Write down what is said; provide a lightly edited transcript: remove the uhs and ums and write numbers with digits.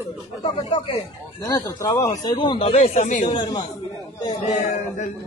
Toque, toque. De nuestro trabajo, segunda vez, amigo. Hermano.